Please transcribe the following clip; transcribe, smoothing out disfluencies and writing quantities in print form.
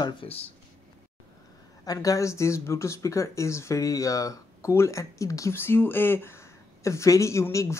Surface. And guys, this Bluetooth speaker is very cool, and it gives you a very unique